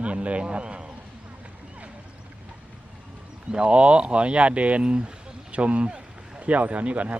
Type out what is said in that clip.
เห็นเลยนะครับ เดี๋ยวขออนุญาตเดินชมเที่ยวแถวนี้ก่อนนะครับ